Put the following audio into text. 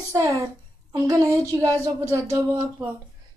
Said I'm gonna hit you guys up with that double upload.